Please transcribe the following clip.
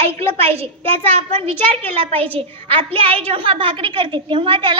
ऐकलं पाहिजे, त्याचा आपण विचार केला पाहिजे. आपली आई जेव्हा भाकरी करते तेव्हा त्याला.